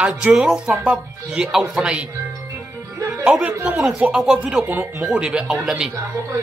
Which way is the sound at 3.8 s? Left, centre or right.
Centre.